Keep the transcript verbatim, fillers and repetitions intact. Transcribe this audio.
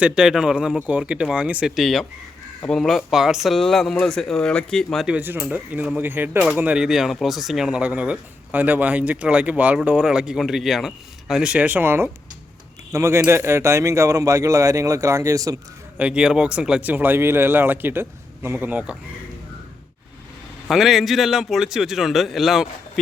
സെറ്റായിട്ടാണ് പറയുന്നത്. നമ്മൾ കോർക്കിറ്റ് വാങ്ങി സെറ്റ് ചെയ്യാം. അപ്പോൾ നമ്മൾ പാർട്സ് എല്ലാം നമ്മൾ ഇളക്കി മാറ്റി വെച്ചിട്ടുണ്ട്. ഇനി നമുക്ക് ഹെഡ് ഇളക്കുന്ന രീതിയാണ്, പ്രോസസ്സിംഗ് ആണ് നടക്കുന്നത്. അതിന്റെ ഇഞ്ചക്ടർ ഇളക്കി വാൾവ് ഡോർ ഇളക്കിക്കൊണ്ടിരിക്കുകയാണ്. അതിന് ശേഷമാണ് നമുക്കതിന്റെ ടൈമിംഗ് കവറും ബാക്കിയുള്ള കാര്യങ്ങൾ ക്രാങ്കേഴ്സും ഗിയർ ബോക്സും ക്ലച്ചും ഫ്ലൈ വീലും എല്ലാം ഇളക്കിയിട്ട് നമുക്ക് നോക്കാം. അങ്ങനെ എഞ്ചിനെല്ലാം പൊളിച്ച് വെച്ചിട്ടുണ്ട് എല്ലാം.